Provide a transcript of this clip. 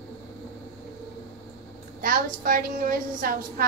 That was farting noises. I was probably.